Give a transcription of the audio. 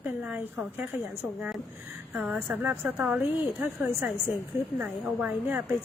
เป็นไรขอแค่ขยันส่งงาน สำหรับ story ถ้าเคยใส่เสียงคลิปไหนเอาไว้เนี่ยไป